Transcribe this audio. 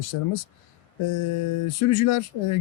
Arkadaşlarımız. Sürücüler.